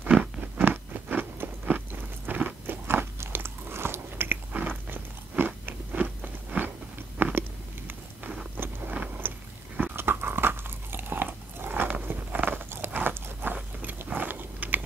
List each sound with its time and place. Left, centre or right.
0.6 s biting: right
4.5 s chewing: right
5.4 s biting: right
5.9 s biting: right
7.2 s chewing: right
8.2 s vehicle: right
9.8 s crunch: right
12.4 s biting: right